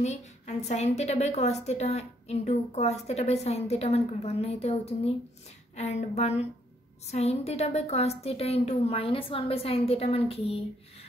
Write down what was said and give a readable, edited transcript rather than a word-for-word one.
And sine theta by cos theta into cos theta by sine theta మనకి one అయితే అవుతుంది. And one sine theta by cos theta into minus one by sine theta మనకి.